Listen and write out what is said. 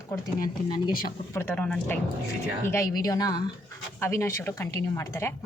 ಕೊಡ್ತೀನಿ ಅಂತೀನಿ, ನನಗೆ ಶಾಕ್ ಕೊಟ್ಬಿಡ್ತಾರೋ ನನ್ನ ಟೈಮ್. ಈಗ ಈ ವಿಡಿಯೋನ ಅವಿನಾಶ್ ಅವರು ಕಂಟಿನ್ಯೂ ಮಾಡ್ತಾರೆ.